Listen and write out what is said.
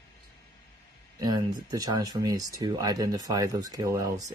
And the challenge for me is to identify those KOLs.